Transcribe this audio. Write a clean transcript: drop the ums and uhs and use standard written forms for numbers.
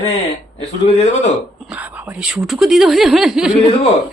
শুটুকে দিয়ে দেবো তো? বাবারে, শুটুকু দিয়ে দেবো। শুটুকে দিয়ে দেবো।